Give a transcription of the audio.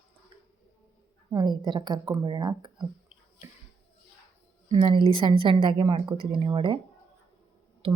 ನೋಡಿ, ಈ ಥರ ಕರ್ಕೊಂಬಿಡೋಣ. ನಾನಿಲ್ಲಿ ಸಣ್ಣ ಸಣ್ಣದಾಗೆ ಮಾಡ್ಕೋತಿದ್ದೀನಿ ವಡೆ. ತುಂಬ.